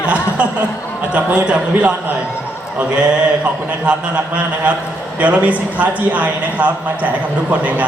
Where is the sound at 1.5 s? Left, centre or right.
Centre.